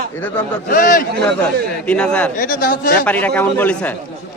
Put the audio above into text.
এটা দাম যাচ্ছে 3000। 3000। ব্যাপারীরা কেমন বলেছে?